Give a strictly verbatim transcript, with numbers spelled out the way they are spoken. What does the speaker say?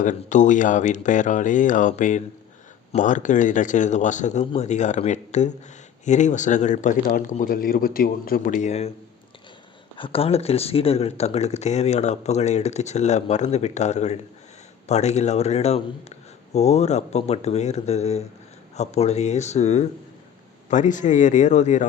மகன் தூய ஆவியின் பெயராலே ஆமேன். மார்க் எழுதின நற்செய்தி வாசகம், அதிகாரம் எட்டு, இறை வசனங்கள் பதினான்கு முதல் இருபத்தி ஒன்று முடிய. அக்காலத்தில் சீடர்கள் தங்களுக்கு தேவையான அப்பங்களை எடுத்துச் செல்ல மறந்துவிட்டார்கள். படகில் அவர்களிடம் ஓர் அப்பம் மட்டுமே இருந்தது. அப்பொழுது இயேசு, பரிசேயர் ஏரோதியர்.